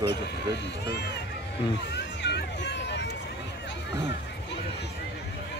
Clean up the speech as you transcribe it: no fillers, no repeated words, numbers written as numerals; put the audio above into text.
Birds off the veggies too.